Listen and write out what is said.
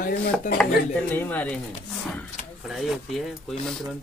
मंत्र नहीं मारे हैं, पढ़ाई होती है, कोई मंत्र।